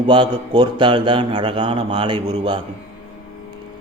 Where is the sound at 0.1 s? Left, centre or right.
Centre.